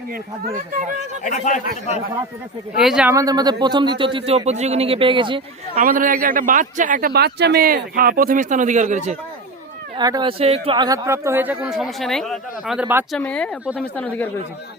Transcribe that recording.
এই যে আমাদের মধ্যে প্রথম, দ্বিতীয়, তৃতীয় প্রতিযোগিনীকে পেয়ে গেছি। আমাদের একটা বাচ্চা মেয়ে প্রথম স্থান অধিকার করেছে। সে একটু আঘাতপ্রাপ্ত হয়েছে, কোনো সমস্যা নেই। আমাদের বাচ্চা মেয়ে প্রথম স্থান অধিকার করেছে।